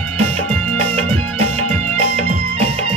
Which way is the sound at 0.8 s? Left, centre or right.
Right.